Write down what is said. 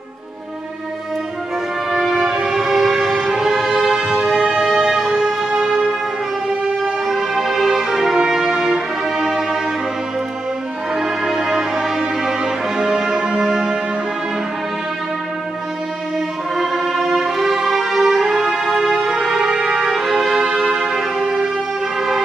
(no speech)